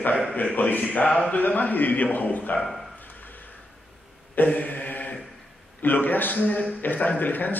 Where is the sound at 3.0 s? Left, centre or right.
Left.